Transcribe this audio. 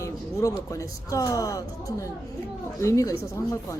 물어볼 거 아니야. 숫자 타투는 의미가 있어서 한 걸 거 아니야.